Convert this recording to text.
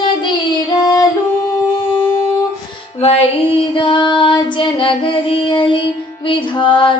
ವೈರಾಜ್ಯ ನಗರಿಯಲಿ ವಿಧಾನ.